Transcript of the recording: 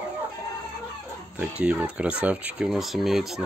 Такие вот красавчики у нас имеются.